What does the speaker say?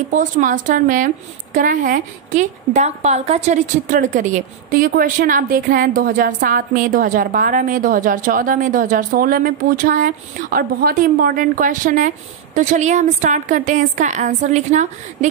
Post master में करा है कि डाकपाल का चरित्र चित्रण करिए। तो ये क्वेश्चन आप देख रहे हैं 2007 में, 2012 में, 2014 में, 2016 में पूछा है और बहुत ही इंपॉर्टेंट क्वेश्चन है। तो चलिए हम स्टार्ट करते हैं इसका आंसर लिखना।